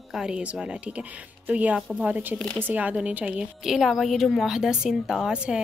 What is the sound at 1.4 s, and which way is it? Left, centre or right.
A woman's voice, right.